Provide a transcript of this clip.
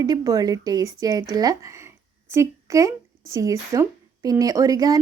അടിപൊളി ടേസ്റ്റി ആയിട്ടുള്ള ചിക്കൻ ചീസും പിന്നെ ഒറിഗാനോ.